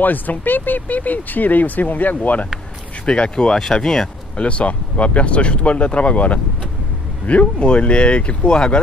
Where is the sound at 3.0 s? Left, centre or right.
Left.